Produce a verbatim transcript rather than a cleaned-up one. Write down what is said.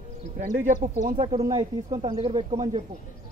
మీ ఫ్రెండ్కి చెప్పు, ఫోన్స్ అక్కడ ఉన్నాయి, తీసుకొని తన దగ్గర పెట్టుకోమని చెప్పు.